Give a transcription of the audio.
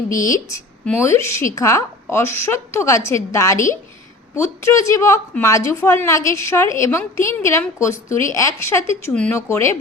বীজ, ময়ূর শিখা, অশ্বত্থ গাছের দাড়ি, পুত্রজীবক, মাজুফল নাগেশ্বর এবং 3 গ্রাম কস্তুরী একসাথে চূর্ণ করে।